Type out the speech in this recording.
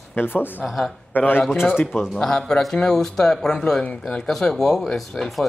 ¿Elfos? Ajá. Pero hay muchos tipos, ¿no? Ajá, pero aquí me gusta, por ejemplo, en el caso de WoW es elfo.